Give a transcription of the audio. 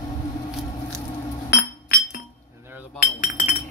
And there the bottom one.